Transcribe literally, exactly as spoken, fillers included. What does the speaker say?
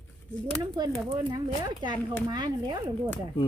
อยู่น้ำเพิ่นกับบ่หนังแล้วจานเข้ามานั่นแล้วเราลวดอ่ะ